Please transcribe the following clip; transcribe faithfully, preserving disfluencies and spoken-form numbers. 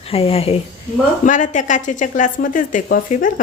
आहे आहे. मग? मला त्या काचेच्या ग्लासमध्येच दे कॉफी बरं का.